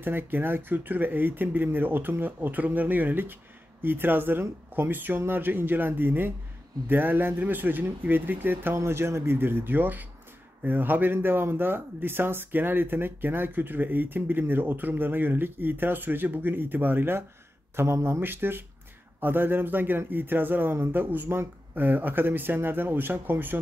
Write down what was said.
Yetenek, genel kültür ve eğitim bilimleri oturumlarına yönelik itirazların komisyonlarca incelendiğini, değerlendirme sürecinin ivedilikle tamamlanacağını bildirdi diyor. Haberin devamında lisans, genel yetenek, genel kültür ve eğitim bilimleri oturumlarına yönelik itiraz süreci bugün itibarıyla tamamlanmıştır. Adaylarımızdan gelen itirazlar alanında uzman akademisyenlerden oluşan komisyon